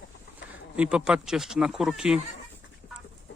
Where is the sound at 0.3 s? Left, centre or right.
Centre.